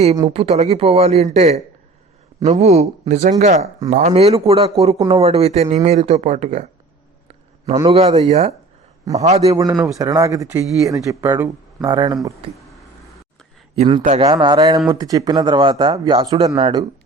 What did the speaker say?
ముప్పు తొలగిపోవాలి అంటే నువ్వు నిజంగా నా మేలు కూడా కోరుకున్నవాడివైతే నీ మేలుతో పాటుగా నన్ను కాదయ్యా మహాదేవుణ్ణి నువ్వు శరణాగతి చెయ్యి అని చెప్పాడు నారాయణమూర్తి. ఇంతగా నారాయణమూర్తి చెప్పిన తర్వాత వ్యాసుడు అన్నాడు.